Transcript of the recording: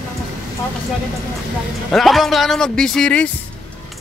Wala ka bang plano mag B-series?